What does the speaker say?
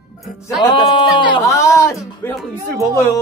아, 왜 자꾸 입술 먹어요?